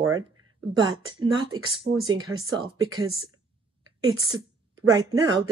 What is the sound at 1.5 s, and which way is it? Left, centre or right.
Speech, right.